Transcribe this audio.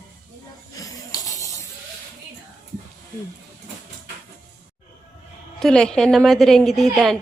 ತುಲೆ ಎನ್ನ ಮದುರೆಂಗಿ ದೀದಾಂಡ್.